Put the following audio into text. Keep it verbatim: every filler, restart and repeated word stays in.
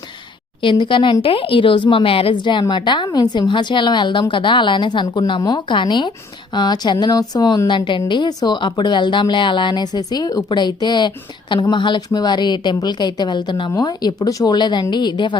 ఎందుకనంటే ఈరోజు మా మ్యారేజ్ డే అనమాట. మేము సింహాచలం వెళ్దాం కదా అలా అనేసి అనుకున్నాము. కానీ ఆ, చందనోత్సవం ఉందంటండి. సో అప్పుడు వెళ్దాంలే అలా అనేసి ఇప్పుడైతే కనక మహాలక్ష్మి వారి టెంపుల్కి అయితే వెళ్తున్నాము. ఎప్పుడు చూడలేదండి, ఇదే.